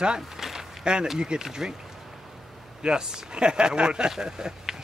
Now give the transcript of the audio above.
Time. And you get to drink. Yes, I would.